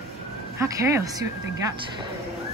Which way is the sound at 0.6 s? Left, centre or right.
Centre.